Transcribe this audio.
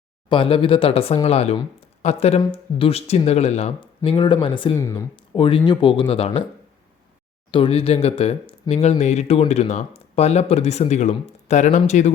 പലവിധ തടസ്സങ്ങളാലും അത്തരം ദുഷ്ചിന്തകളെല്ലാം നിങ്ങളുടെ മനസ്സിൽ നിന്നും ഒഴിഞ്ഞു പോകുന്നതാണ്. തൊഴിൽ രംഗത്ത് നിങ്ങൾ നേരിട്ടുകൊണ്ടിരുന്ന പല പ്രതിസന്ധികളും തരണം ചെയ്തു.